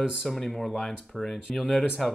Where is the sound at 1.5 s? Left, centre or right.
Left.